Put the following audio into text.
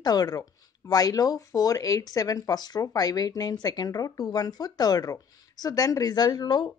Third row. వైలో 4 8 7 first row, 5 8 9 second row, 2 1 4 third row. So then రిజల్ట్లో.